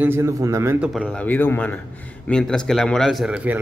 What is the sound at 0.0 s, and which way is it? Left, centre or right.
Speech, centre.